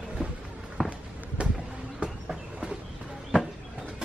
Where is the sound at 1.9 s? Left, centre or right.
Centre.